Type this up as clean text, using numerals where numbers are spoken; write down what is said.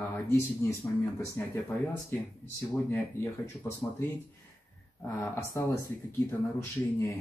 10 дней с момента снятия повязки. Сегодня я хочу посмотреть, осталось ли какие-то нарушения.